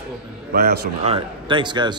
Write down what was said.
By Asselman. All right. Thanks, guys.